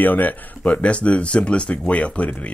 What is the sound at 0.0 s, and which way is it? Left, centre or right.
Speech, left.